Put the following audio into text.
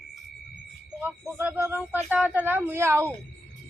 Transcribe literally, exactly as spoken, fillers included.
તો programme programme કરતા હોય તો લાવ, હું આવું.